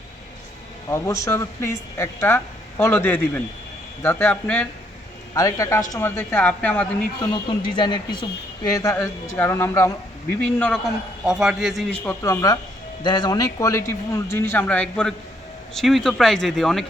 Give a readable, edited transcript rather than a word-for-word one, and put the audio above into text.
অবশ্যই প্লিজ একটা ফলো দিয়ে দিবেন, যাতে আপনার আরেকটা কাস্টমার দেখতে আপনি আমাদের নিত্য নতুন ডিজাইনের কিছু পেয়ে, কারণ আমরা বিভিন্ন রকম অফার দিয়ে জিনিসপত্র আমরা দেখা যায় অনেক কোয়ালিটিফুল জিনিস আমরা একবারে সীমিত প্রাইসে দিই অনেক।